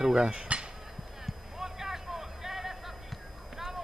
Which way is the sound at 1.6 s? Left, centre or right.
Centre.